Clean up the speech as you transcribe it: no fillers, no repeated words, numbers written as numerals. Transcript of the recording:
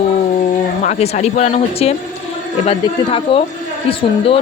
মাকে শাড়ি পরানো হচ্ছে। এবার দেখতে থাকো কি সুন্দর।